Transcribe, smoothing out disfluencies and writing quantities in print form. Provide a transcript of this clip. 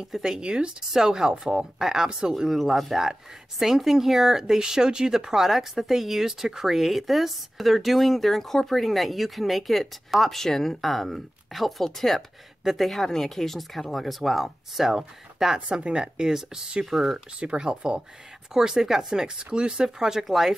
That they used. So helpful. I absolutely love that. Same thing here. They showed you the products that they used to create this. They're incorporating that you can make it option, helpful tip that they have in the Occasions catalog as well. So that's something that is super, super helpful. Of course, they've got some exclusive Project Life.